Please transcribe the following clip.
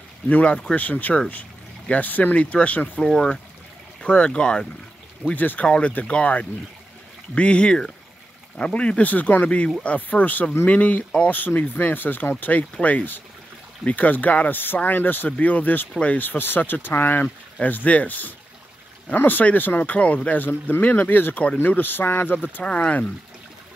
New Life Christian Church, Gethsemane Threshing Floor Prayer Garden. We just call it the garden. Be here. I believe this is going to be a first of many awesome events that's going to take place because God assigned us to build this place for such a time as this. And I'm going to say this and I'm going to close, but as the men of Issachar, they knew the signs of the time.